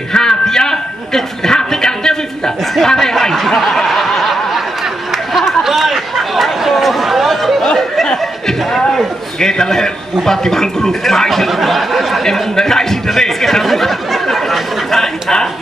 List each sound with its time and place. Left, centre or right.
0.1 s a sound: centre
3.3 s a sound: centre
3.7 s snicker: centre
5.1 s chatter: centre
7.6 s chatter: centre
8.5 s a sound: centre
9.4 s a man's voice: left
11.2 s speech: centre
13.2 s chatter: centre